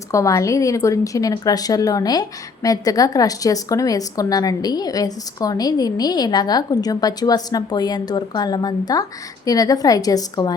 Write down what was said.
దీని గురించి నేను క్రషర్లోనే మెత్తగా క్రష్ చేసుకొని వేసుకున్నానండి. వేసేసుకొని దీన్ని ఇలాగా కొంచెం పచ్చివాసన పోయేంత వరకు అల్లం అంతా దీని అయితే ఫ్రై చేసుకోవాలి.